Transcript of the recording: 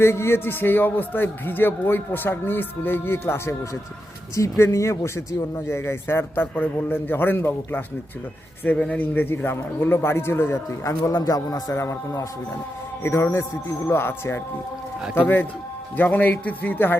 গিয়েছি সেই অবস্থায় ভিজে বই পোশাক নিয়ে স্কুলে গিয়ে ক্লাসে বসেছি, চিপে নিয়ে বসেছি অন্য জায়গায়। স্যার তারপরে বললেন যে হরেনবাবু ক্লাস নিচ্ছিল 7-এর ইংরেজি গ্রামার, বললো বাড়ি চলে যা তুই। আমি বললাম যাবো না স্যার, আমার কোনো অসুবিধা নেই। এই ধরনের স্মৃতিগুলো আছে আর কি। তবে যখন 83-তে হাই